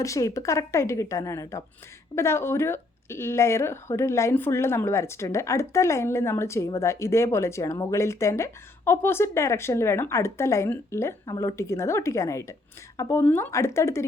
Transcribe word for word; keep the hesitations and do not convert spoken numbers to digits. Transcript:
ഒരു ഷേപ്പ് കറക്റ്റായിട്ട് കിട്ടാനാണ് കേട്ടോ. അപ്പോൾ ഇതാ ഒരു ലെയർ, ഒരു ലൈൻ ഫുള്ള് നമ്മൾ വരച്ചിട്ടുണ്ട്. അടുത്ത ലൈനിൽ നമ്മൾ ചെയ്യുമ്പോൾ ദാ ഇതേപോലെ ചെയ്യണം. മുകളിലത്തെ ഓപ്പോസിറ്റ് ഡയറക്ഷനിൽ വേണം അടുത്ത ലൈനിൽ നമ്മൾ ഒട്ടിക്കുന്നത് ഒട്ടിക്കാനായിട്ട്. അപ്പോൾ ഒന്നും അടുത്തടുത്തിരിക്കുന്ന.